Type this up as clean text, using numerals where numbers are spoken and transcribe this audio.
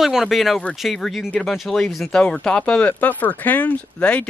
Really want to be an overachiever, you can get a bunch of leaves and throw over top of it, but for coons, they